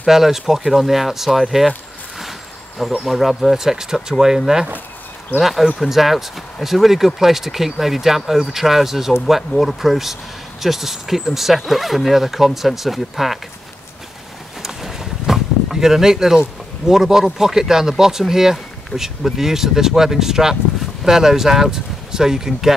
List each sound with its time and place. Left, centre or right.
0.0 s speech: centre
3.0 s speech: centre
5.4 s speech: centre
14.6 s a sound: centre
16.8 s speech: centre